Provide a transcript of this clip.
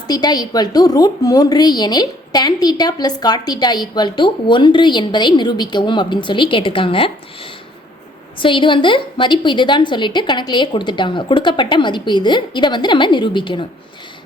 Theta equal to √3 எனில் tan theta plus cot theta equal to 1 என்பதை நிரூபிக்கவும் அப்படின்னு சொல்லி கேட்டிருக்காங்க. ஸோ இது வந்து மதிப்பு இதுதான் சொல்லிட்டு கணக்கிலேயே கொடுத்துட்டாங்க. கொடுக்கப்பட்ட மதிப்பு இது. இதை வந்து நம்ம நிரூபிக்கணும்.